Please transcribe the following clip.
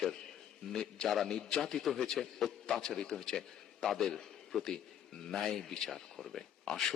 যারা নির্যাতিত হয়েছে, অত্যাচারিত হয়েছে, তাদের প্রতি ন্যায় বিচার করবে। আসুন।